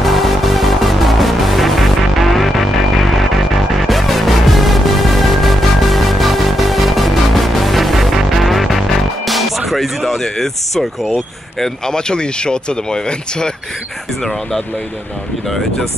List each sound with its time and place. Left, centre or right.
0.0 s music: centre
11.1 s speech: centre